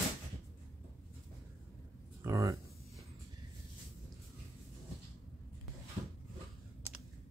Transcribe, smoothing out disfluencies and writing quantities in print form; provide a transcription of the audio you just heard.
All right.